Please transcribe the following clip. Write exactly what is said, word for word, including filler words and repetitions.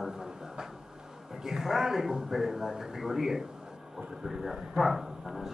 Fantastico, perché fra le, le categorie, oltre a quelle date qua, l'eutanasia.